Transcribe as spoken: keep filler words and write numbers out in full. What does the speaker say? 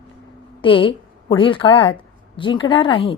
ते पुढील काळात जिंकणार नाहीत.